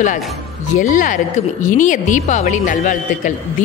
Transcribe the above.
எல்லாருக்கும் இனிய தீபாவளி நல்வாழ்த்துக்கள்.